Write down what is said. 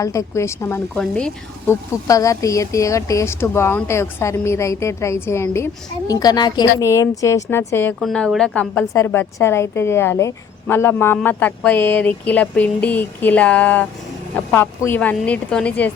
ఎక్కువ వేసినాం అనుకోండి, ఉప్పు ఉప్పగా తీయ తీయగా టేస్ట్ బాగుంటాయి. ఒకసారి మీరైతే ట్రై చేయండి. ఇంకా నాకు నేను ఏం చేసినా చేయకున్నా కూడా కంపల్సరీ బచ్చాలు అయితే చేయాలి. మళ్ళీ మా అమ్మ తక్కువ చేయదు, కిలో పిండి కిలో పప్పు ఇవన్నిటితోని చేస్తుంది.